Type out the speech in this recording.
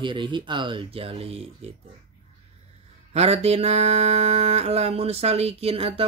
Zahirihi al-jali gitu. Hartina lamun salikin atau.